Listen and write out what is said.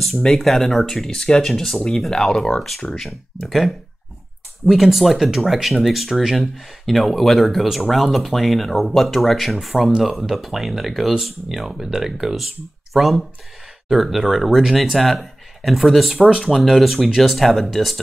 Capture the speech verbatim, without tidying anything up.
Make that in our two D sketch and just leave it out of our extrusion, okay? We can select the direction of the extrusion, you know, whether it goes around the plane and or what direction from the, the plane that it goes, you know, that it goes from, that it originates at. And for this first one, notice we just have a distance.